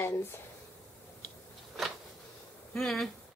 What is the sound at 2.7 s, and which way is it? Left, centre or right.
Speech, centre.